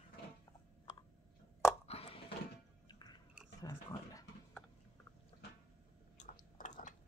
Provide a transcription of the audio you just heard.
So I've got.